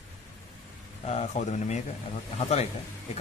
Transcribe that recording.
කවුද මෙන්න මේක? 4 1.